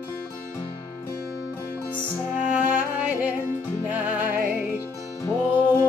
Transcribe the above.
Silent night,